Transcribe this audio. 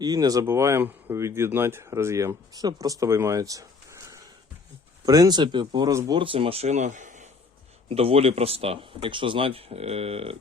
І не забуваємо від'єднати роз'єм. Все просто виймається. В принципі, по розборці машина доволі проста, якщо знати,